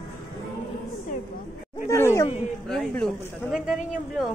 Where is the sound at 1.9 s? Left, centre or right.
Centre.